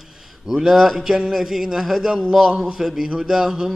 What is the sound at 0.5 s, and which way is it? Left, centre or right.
A man's voice, centre.